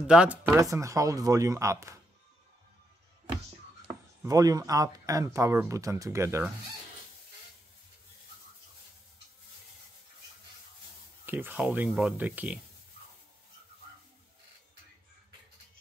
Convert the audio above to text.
That, press and hold volume up. Volume up and power button together. Keep holding both the key.